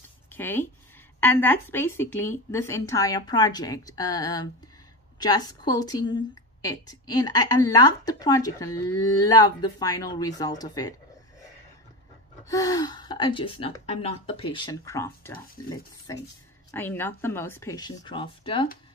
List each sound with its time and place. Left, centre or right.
0.3 s a woman's voice: centre
12.4 s a woman's voice: centre